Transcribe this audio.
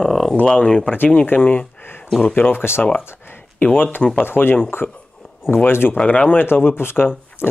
Главными противниками группировкой Сават. И вот мы подходим к гвоздю программы этого выпуска.